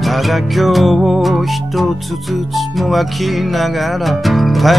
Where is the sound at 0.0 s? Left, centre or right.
Centre.